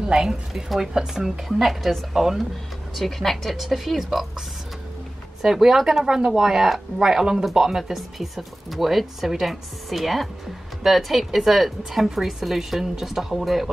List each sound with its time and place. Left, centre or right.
0.0 s a woman's voice: centre
5.4 s a woman's voice: centre